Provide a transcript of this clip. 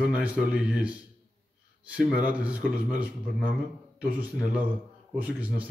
Να είστε όλοι υγιείς. Σήμερα, τις δύσκολες μέρες που περνάμε, τόσο στην Ελλάδα όσο και στην Αυστραλία,